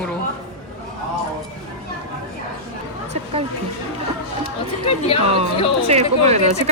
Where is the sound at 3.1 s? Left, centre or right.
Centre.